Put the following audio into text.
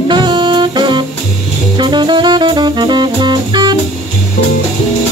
(no speech)